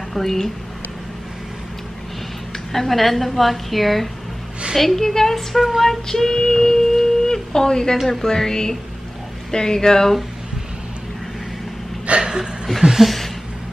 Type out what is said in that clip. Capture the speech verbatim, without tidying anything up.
Exactly. I'm gonna end the vlog here. Thank you guys for watching. Oh, you guys are blurry. There you go.